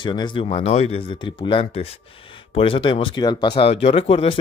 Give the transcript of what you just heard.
De humanoides, de tripulantes. Por eso tenemos que ir al pasado. Yo recuerdo este